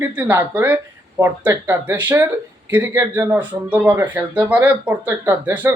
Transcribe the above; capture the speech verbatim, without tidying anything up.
না করে প্রত্যেকটা দেশের ক্রিকেট যেন সুন্দরভাবে খেলতে পারে, প্রত্যেকটা দেশের।